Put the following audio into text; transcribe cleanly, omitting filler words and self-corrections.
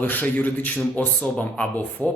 Лише юридичним особам або ФОП.